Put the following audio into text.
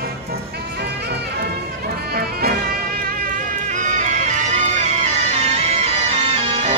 (no speech)